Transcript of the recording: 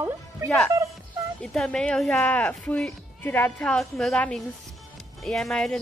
Já. E também eu já fui tirado de sala com meus amigos. E a maioria.